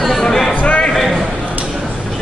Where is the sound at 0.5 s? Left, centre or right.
Left.